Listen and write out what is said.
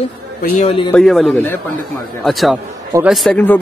पहिए वाली गली, पंडित मार्केट। अच्छा, और guys second floor.